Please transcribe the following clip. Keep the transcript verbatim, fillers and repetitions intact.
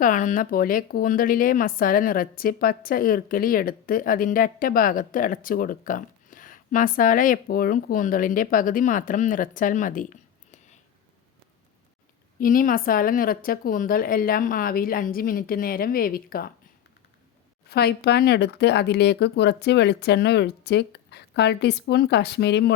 കാണുന്ന പോലെ കൂന്തളിലെ മസാല നിറച്ച് പച്ച ഈർക്കലി എടുത്ത് അതിന്റെ അറ്റഭാഗത്ത് അടച്ചു കൊടുക്കാം. മസാല എപ്പോഴും കൂന്തളിന്റെ പകുതി മാത്രം നിറച്ചാൽ മതി. ഇനി മസാല നിറച്ച കൂന്തൽ എല്ലാം ആവിയിൽ അഞ്ച് മിനിറ്റ് നേരം വേവിക്കാം. ഫ്രൈ പാൻ എടുത്ത് അതിലേക്ക് കുറച്ച് വെളിച്ചെണ്ണ ഒഴിച്ച് കാൽ ടീസ്പൂൺ കാശ്മീരി.